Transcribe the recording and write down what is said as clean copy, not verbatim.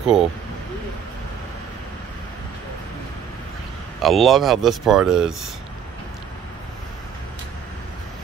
Cool. I love how this part is.